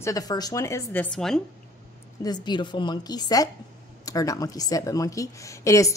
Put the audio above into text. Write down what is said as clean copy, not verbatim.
So the first one is this one, this beautiful monkey set, or not monkey set, but monkey. It is